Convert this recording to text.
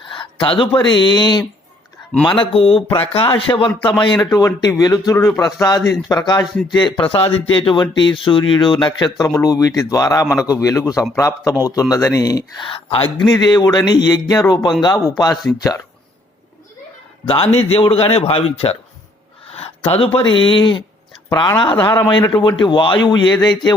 తదుపరి మనకు ప్రకాశవంతమైనటువంటి వెలుతురును ప్రసాదించేటువంటి సూర్యుడు, నక్షత్రములు వీటి ద్వారా మనకు వెలుగు సంప్రాప్తమవుతున్నదని అగ్నిదేవుడని యజ్ఞ రూపంగా ఉపాసించారు. దాన్ని దేవుడుగానే భావించారు. తదుపరి ప్రాణాధారమైనటువంటి వాయువు ఏదైతే